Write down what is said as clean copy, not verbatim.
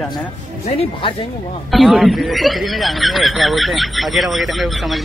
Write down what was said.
जाना है ना? नहीं, बाहर जाएंगे वहाँ। फ्री में जाना है, क्या बोलते हैं वगैरह वगैरह, मेरे को समझ।